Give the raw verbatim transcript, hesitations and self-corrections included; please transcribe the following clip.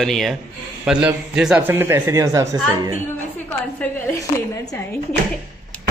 नहीं है, मतलब जिस हिसाब से हमने पैसे दिए उस हिसाब से सही है। तीनों में से कौन सा कलर लेना चाहेंगे?